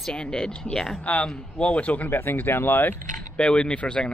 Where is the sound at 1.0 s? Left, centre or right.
Left.